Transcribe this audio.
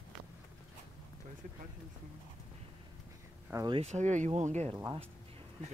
Parece cárcel esto, man. At least, Javier, you won't get lost.